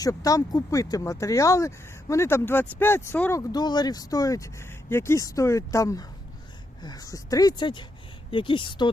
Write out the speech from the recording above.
Щоб там купити матеріали. Вони там 25-40 доларів стоять, якісь стоять там щось 30, якісь 100.